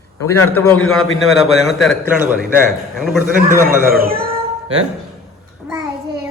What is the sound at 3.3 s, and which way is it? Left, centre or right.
Speech, right.